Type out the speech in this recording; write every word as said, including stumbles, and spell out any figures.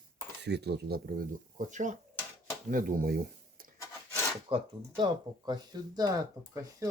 Світло туди проведу. Хоча не думаю. Поки туди, поки сюди, поки сюди.